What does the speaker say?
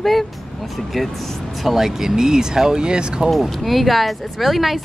Babe? Once it gets to like your knees, hell yeah, it's cold. Yeah, you guys, it's really nice.